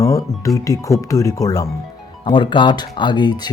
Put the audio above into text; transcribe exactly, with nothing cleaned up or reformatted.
দুইটি খোপ তৈরি করলাম। আমার কাঠ আগেই ছিল।